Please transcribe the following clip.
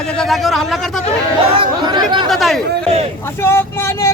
त्याच्या जागेवर हल्ला करता तुम्ही, कुठली पद्धत आहे? अशोक माने.